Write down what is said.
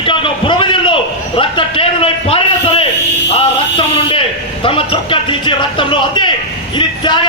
Chicago పురవీధుల్లో రక్త టేరులై పారినా సరే ఆ రక్తం నుండి తమ చొక్కా తీసి రక్తంలో అదే ఇది త్యాగ.